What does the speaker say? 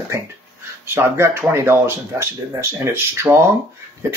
Paint. So I've got $20 invested in this, and it's strong. It